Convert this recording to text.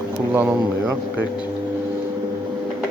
Kullanılmıyor pek.